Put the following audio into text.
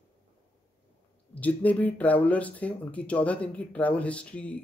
जितने भी ट्रैवलर्स थे उनकी 14 दिन की ट्रैवल हिस्ट्री।